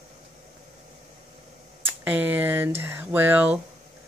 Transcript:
And, well,